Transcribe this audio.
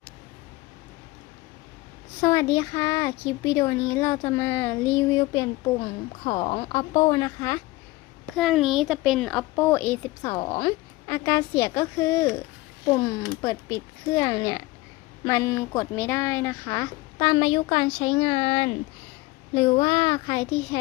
สวัสดีค่ะ คลิปวิดีโอนี้เราจะมารีวิวเปลี่ยนปุ่มของ Oppo นะคะ เครื่องนี้จะเป็น Oppo A12 อาการเสียก็คือปุ่มเปิดปิดเครื่องเนี่ย มันกดไม่ได้นะคะ ตามอายุการใช้งาน หรือว่าใครที่ใช้